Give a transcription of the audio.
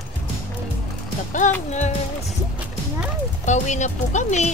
Kapartners. Pauwi na po kami.